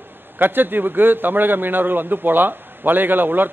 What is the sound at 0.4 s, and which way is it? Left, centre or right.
A man's voice, right.